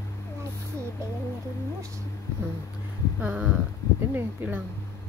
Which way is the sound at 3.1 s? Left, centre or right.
Centre.